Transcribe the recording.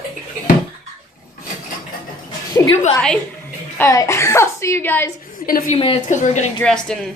Goodbye. Alright, I'll see you guys in a few minutes because we're getting dressed and.